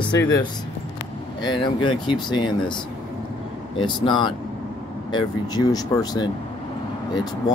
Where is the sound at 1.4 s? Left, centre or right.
Left.